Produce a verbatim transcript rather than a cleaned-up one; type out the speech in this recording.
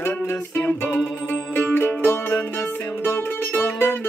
In the same boat, all in the same boat, all in.